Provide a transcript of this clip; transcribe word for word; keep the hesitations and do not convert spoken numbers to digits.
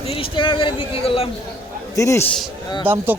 তিরিশ টাকা করে বিক্রি করলাম। তিরিশ দাম তো।